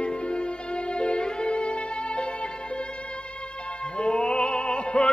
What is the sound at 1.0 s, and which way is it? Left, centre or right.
Violin, left.